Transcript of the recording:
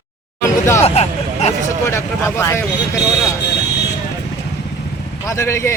Buddha bodhisattva doctor Baba Saheb Ambedkar ಅವರ ಪಾದಗಳಿಗೆ.